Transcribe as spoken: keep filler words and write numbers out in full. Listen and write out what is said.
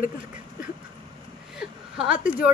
कर हाथ जोड़।